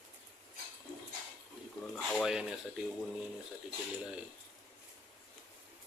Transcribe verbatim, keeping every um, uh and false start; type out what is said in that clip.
इकडून हवा येण्यासाठी, ऊन येण्यासाठी केलेलं आहे.